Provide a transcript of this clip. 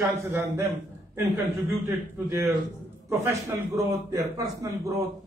Chances on them and contributed to their professional growth, their personal growth.